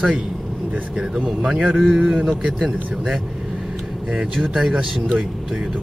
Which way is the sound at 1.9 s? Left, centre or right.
Centre.